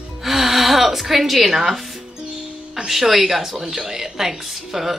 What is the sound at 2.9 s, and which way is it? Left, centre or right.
Speech, centre.